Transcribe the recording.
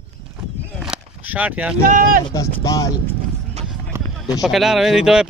شاټ یار. زبردست بال. په کلار وې دی.